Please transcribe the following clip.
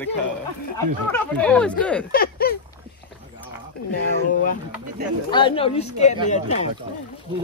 Oh, it's good. No. I know you scared me at times.